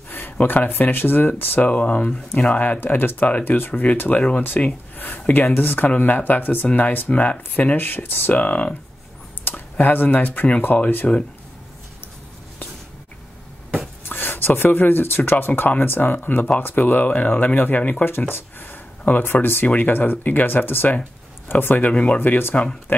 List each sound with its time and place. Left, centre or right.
0.1 s speech: left
1.7 s speech: left
2.8 s speech: left
7.7 s speech: left
8.3 s speech: left
9.4 s speech: left
14.0 s speech: left
18.3 s speech: left